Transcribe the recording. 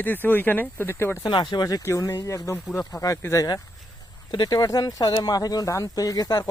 ওইখানে। তো দেখতে পাচ্ছেন আশেপাশে কেউ নেই, একদম পুরো ফাঁকা একটি জায়গা। তো দেখতে পাচ্ছেন সাথে মাঠে কিন্তু ধান পেকে গেছে আর।